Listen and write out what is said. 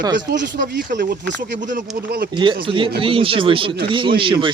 Ви теж сюди в'їхали, от високий будинок побудували, комусь на зло, Тут є інші комусь знесли особняк. вищі, тут є інші.